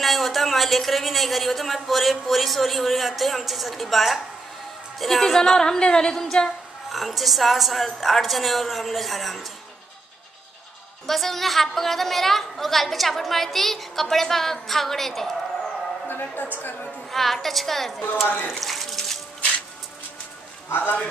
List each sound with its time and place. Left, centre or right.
0.0 s a woman's voice: centre
6.9 s a woman's voice: centre
11.1 s a woman's voice: centre
16.1 s a woman's voice: left
17.1 s a woman's voice: centre
18.6 s a sound: centre
20.7 s speech: left